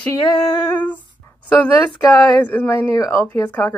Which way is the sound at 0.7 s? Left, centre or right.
Left.